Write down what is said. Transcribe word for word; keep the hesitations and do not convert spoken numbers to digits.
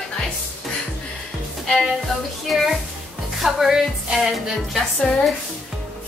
Nice. And over here, the cupboards and the dresser.